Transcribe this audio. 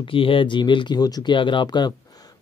चुकी है, जीमेल की हो चुकी है। अगर आपका